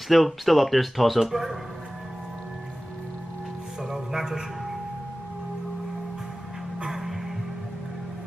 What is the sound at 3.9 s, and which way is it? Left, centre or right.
Music, centre.